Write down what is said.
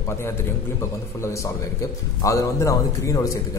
பார்த்தீங்கன்னா தெரியும், க்ரீன் பப் வந்து ஃபுல்லாகவே சால்வ் ஆயிருக்கு. அதில் வந்து நான் வந்து க்ரீனோட சேர்த்துக்கிறேன்.